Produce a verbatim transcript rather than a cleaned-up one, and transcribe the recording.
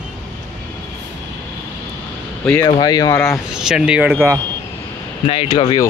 तो ये है भाई हमारा चंडीगढ़ का नाइट का व्यू।